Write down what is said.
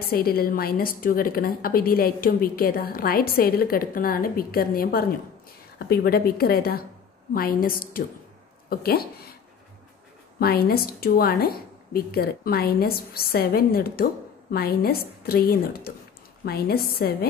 സൈഡിൽ -2 കിടക്കണത്. അപ്പോൾ ഇതിൽ ഏറ്റവും ബിഗ് ഏതാ? റൈറ്റ് സൈഡിൽ കിടക്കുന്നതാണ് ബിഗ്ഗർ എന്ന് ഞാൻ പറഞ്ഞു. അപ്പോൾ ഇവിടെ ബിഗ്ഗർ ഏതാ? -2. ഓക്കെ, -2 ആണ് ബിഗ്ഗർ. -7 എടുത്തു, -3 എടുത്തു. -7.